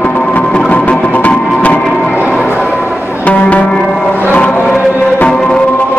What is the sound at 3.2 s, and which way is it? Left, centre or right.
Music, left.